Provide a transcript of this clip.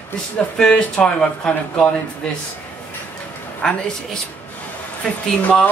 This is the first time I've kind of gone into this, and it's 15 miles.